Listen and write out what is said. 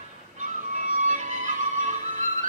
(no speech)